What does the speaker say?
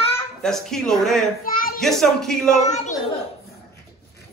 That's Kilo there. Get some, Kilo.